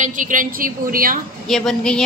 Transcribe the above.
Crunchy crunchy पूरियाँ ये बन गई हैं।